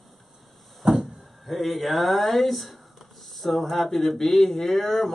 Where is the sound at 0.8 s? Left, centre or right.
Right.